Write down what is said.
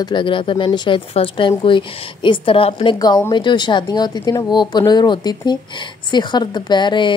लग रहा था। मैंने शायद फर्स्ट टाइम कोई इस तरह अपने गांव में जो शादियां होती थी ना, वो ओपन एयर होती थी, शिखर दोपहर।